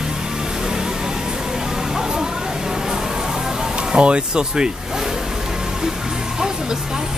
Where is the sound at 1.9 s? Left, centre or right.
Centre.